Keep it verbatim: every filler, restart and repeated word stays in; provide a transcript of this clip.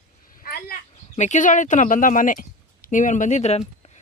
ಮೆಕ್ಕೆಜೋಳ ಇತ್ತು ನಾ ಬಂದ ಮನೆ. ನೀವೇನು ಬಂದಿದ್ರ?